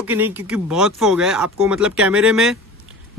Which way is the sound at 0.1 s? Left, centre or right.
Centre.